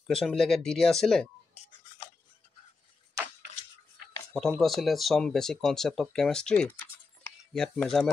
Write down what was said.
কুৱেশ্যনবিলাক ইয়াত দি দিয়া আছিলে। প্ৰথমটো আছিলে some basic concept of chemistry। ইয়াত মেজাৰমেণ্ট।